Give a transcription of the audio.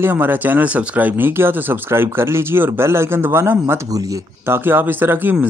हमारा channel subscribe नहीं किया तो सब्सक्राइब कर लीजिए और बेल आइकन दबाना मत भूलिए ताकि आप इस तरह की।